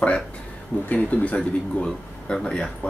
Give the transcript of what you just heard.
Fred, mungkin itu bisa jadi gol karena ya.